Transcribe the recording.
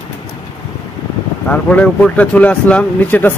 তারপরে উপরটা চলে আসলাম, নিচেটা।